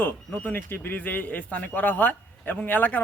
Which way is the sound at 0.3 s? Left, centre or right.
Left.